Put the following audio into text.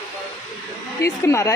తీసుకున్నారా?